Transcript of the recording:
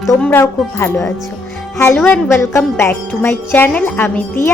তোমরাও খুব ভালো আছো। Hello and welcome back to my channel. আমি দিয়া।